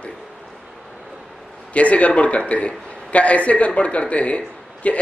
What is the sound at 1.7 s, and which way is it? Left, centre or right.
A woman's voice, left.